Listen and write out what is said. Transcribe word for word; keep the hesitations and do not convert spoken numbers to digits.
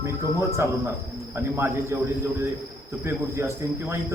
मी कमळ चालवणार आणि माझे जेवढे जेवढे तुपे गुरुजी असतील किंवा इतर.